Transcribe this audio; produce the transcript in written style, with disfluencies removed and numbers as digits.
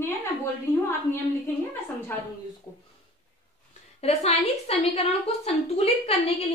हैं, मैं बोल रही हूँ, आप नियम लिखेंगे, मैं समझा दूंगी उसको। रासायनिक समीकरण को संतुलित करने के लिए।